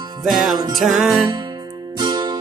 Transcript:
Valentine.